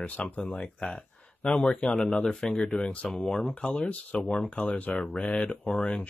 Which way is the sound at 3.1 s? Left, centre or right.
Centre.